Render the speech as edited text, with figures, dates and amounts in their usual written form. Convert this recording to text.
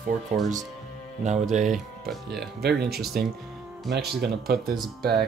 4 cores nowadays. But yeah, very interesting. I'm actually gonna put this back.